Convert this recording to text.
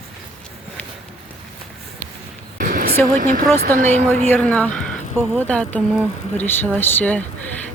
Сьогодні просто неймовірна погода, тому вирішила ще.